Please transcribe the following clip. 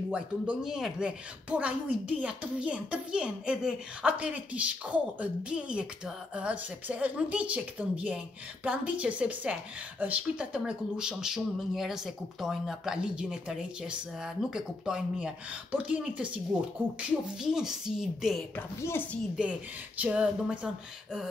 Luajtur ndonjëherë dhe por ajo ideja të vjen, të vjen edhe atëherë ti shko ndjeje këtë, sepse ndiqe këtë ndjenjë. Pra ndiqe sepse shpirtra të mrekullueshëm shumë njerëz e kuptojnë, pra ligjin e tërheqjes nuk e kuptojnë mirë, por të jeni të sigurt kur kjo vjen si ide, pra vjen si ide që domethënë.